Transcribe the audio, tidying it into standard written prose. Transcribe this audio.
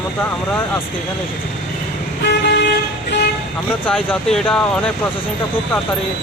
আমরা আজকে এখানে এসেছি। আমরা চাই যাতে এটা অনেক প্রসেসিংটা খুব তাড়াতাড়ি।